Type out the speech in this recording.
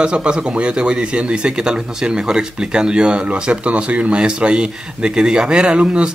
Paso a paso como yo te voy diciendo, y sé que tal vez no soy el mejor explicando, yo lo acepto, no soy un maestro ahí de que diga, a ver alumnos,